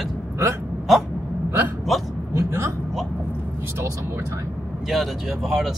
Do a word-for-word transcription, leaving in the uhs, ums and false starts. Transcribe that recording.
Huh? Huh? Huh? What? What? Huh? What? You stole some more time. Yeah, that you have a harder.